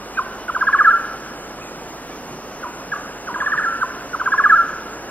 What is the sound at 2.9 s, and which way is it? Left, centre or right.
Owl, left.